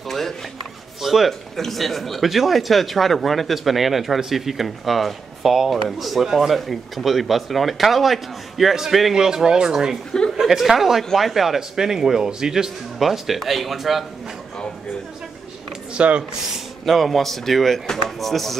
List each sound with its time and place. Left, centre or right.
1.0 s a man's voice: centre
15.9 s speech: right
16.5 s a man's voice: centre